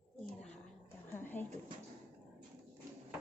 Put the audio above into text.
นี่นะคะ เดี๋ยวหาให้ดู